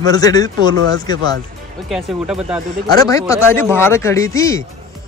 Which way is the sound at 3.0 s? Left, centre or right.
Centre.